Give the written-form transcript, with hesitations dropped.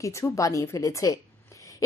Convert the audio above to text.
কিছু বানিয়ে ফেলেছে।